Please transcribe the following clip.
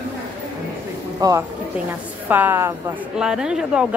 Ó, aqui tem as favas, laranja do Algarve.